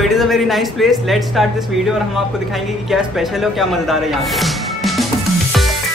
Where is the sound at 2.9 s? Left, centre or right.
Centre.